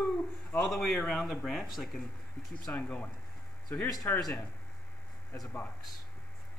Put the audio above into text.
All the way around the branch, like, and he keeps on going. So here's Tarzan as a box.